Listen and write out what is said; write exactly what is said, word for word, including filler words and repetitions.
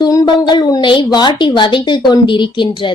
துன்பங்கள் உன்னை வாட்டி வதைத்து கொண்டிருக்கின்றது.